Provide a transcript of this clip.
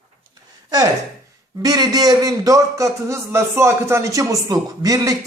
Evet. Biri diğerinin 4 katı hızla su akıtan iki musluk birlikte